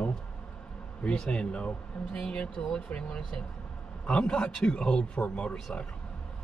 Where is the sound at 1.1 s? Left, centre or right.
Left.